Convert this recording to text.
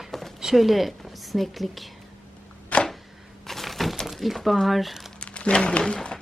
Şöyle sineklik. İlkbahar mendil.